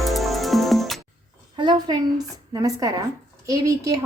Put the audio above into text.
Hello friends, ನಮಸ್ಕಾರ. AVK.